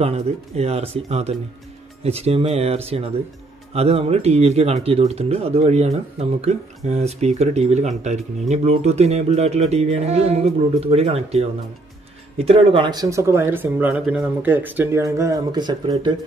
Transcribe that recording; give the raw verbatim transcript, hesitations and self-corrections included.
ആണത് A R C ആ തന്നെ H D M I A R C ആണത്. അത് നമ്മൾ ടി വിയിലേക്ക് കണക്ട് ചെയ്ത് കൊടുത്തിട്ടുണ്ട്. അതുവഴിയാണ് നമുക്ക് സ്പീക്കർ ടി വിയിൽ കണക്ട് ആയിരിക്കുന്നത്. ഇനി ബ്ലൂടൂത്ത് എനേബിൾഡ് ആയിട്ടുള്ള ടി വി ആണെങ്കിൽ നമുക്ക് ബ്ലൂടൂത്ത് വഴി കണക്ട് ചെയ്യാവുന്നതാണ്. ഇത്രയേ ഉള്ളൂ. കണക്ഷൻസ് ഒക്കെ ഭയങ്കര സിമ്പിളാണ്. പിന്നെ നമുക്ക് എക്സ്റ്റെൻഡ് ചെയ്യണമെങ്കിൽ നമുക്ക് സെപ്പറേറ്റ്.